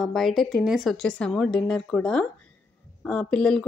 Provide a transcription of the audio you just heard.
బయటే తినేసి వచ్చేసాము డిన్నర్ కూడా. పిల్లలు.